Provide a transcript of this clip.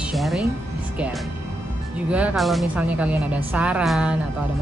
Sharing is caring. Juga kalau misalnya kalian ada saran atau ada